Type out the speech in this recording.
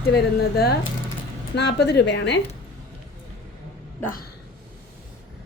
വരുന്നത് 40 രൂപയാണേ. ദാ.